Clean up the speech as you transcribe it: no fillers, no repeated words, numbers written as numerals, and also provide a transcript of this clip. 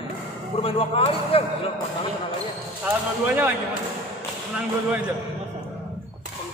Udah main 2 kali dia. Gila kuat banget tenaganya. Kalah dua-duanya lagi, Mas. Menang dua-duanya aja.